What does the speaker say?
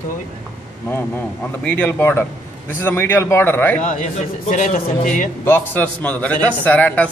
No, on the medial border. This is the medial border, right? Yes, serratus anterior. Boxer's muscle. That is the serratus.